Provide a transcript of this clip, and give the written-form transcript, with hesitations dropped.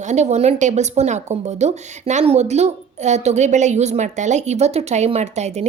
ಅಂದರೆ ಒಂದೊಂದು table spoon ಹಾಕ್ಕೊಬೋದು. ನಾನು ಮೊದಲು ತೊಗರಿಬೇಳೆ ಯೂಸ್ ಮಾಡ್ತಾಯಿಲ್ಲ, ಇವತ್ತು ಟ್ರೈ ಮಾಡ್ತಾಯಿದ್ದೀನಿ.